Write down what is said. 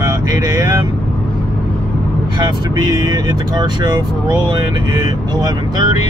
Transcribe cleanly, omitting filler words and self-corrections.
About 8 a.m. Have to be at the car show for Roland at 11:30.